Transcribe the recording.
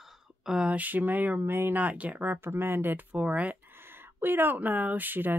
She may or may not get reprimanded for it. We don't know. She does.